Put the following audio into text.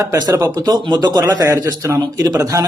పెసరపప్పుతో ముద్దకూరలా తయారు చేస్తున్నాను. ఇది ప్రధానంగా.